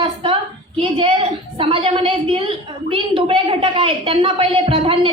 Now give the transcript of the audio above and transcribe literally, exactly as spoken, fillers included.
असतं की जे समाजामध्ये दिल दीन दुबळे घटक आहेत, त्यांना पहिले प्राधान्य.